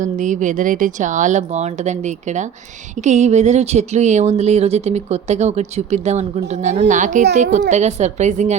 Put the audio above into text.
ఉంది. వెదర్ అయితే చాలా బాగుంటుందండి ఇక్కడ. ఇక ఈ వెదర్ చెట్లు ఏముందిలే, ఈరోజైతే మీకు కొత్తగా ఒకటి చూపిద్దాం అనుకుంటున్నాను. నాకైతే కొత్తగా సర్ప్రైజింగ్.